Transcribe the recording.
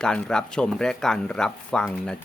การรับชมและการรับฟังนะ